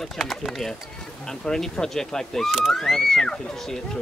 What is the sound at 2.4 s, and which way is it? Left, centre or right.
Speech, centre.